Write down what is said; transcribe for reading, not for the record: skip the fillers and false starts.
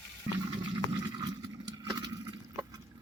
(no speech)